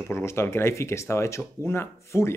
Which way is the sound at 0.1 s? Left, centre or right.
Left.